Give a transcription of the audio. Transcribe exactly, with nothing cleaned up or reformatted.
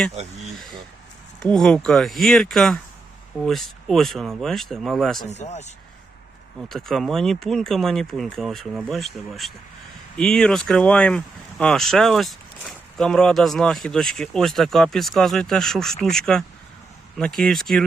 А гірка. Пуговка гірка. Ось, ось вона, бачите, малесенька. Отака маніпунька, маніпунька. Ось вона, бачите, бачите. І розкриваємо. А, ще ось камрада знахідочки. Ось така, підказуйте, що штучка на Київській.